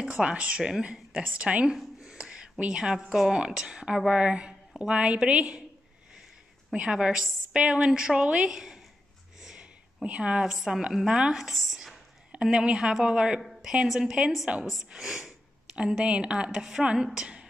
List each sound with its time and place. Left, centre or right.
0.2 s a woman's voice: right
1.2 s a woman's voice: right
2.0 s a sound: centre
3.1 s a woman's voice: centre
6.7 s a woman's voice: right
8.5 s a woman's voice: centre
10.0 s a woman's voice: right
10.4 s a woman's voice: centre
11.3 s speech: centre
12.4 s a woman's voice: centre
13.4 s a woman's voice: centre